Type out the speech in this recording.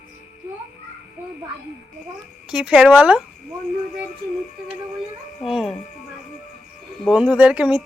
কি ফের বলো? বন্ধুদেরকে মিথ্যে কথা বলে না। বন্ধুদেরকে মিথ্যে।